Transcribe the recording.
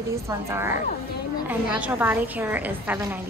These ones are. And Natural Body Care is $7.95.